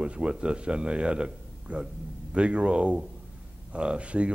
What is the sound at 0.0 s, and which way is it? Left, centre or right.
A man's voice, centre.